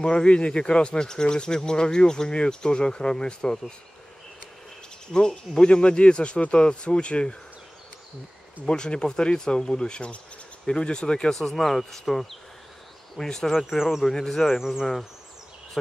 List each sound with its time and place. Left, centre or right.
0.0 s speech: left
5.1 s speech: centre
8.6 s speech: left
11.3 s speech: centre
13.7 s speech: centre
14.0 s speech: centre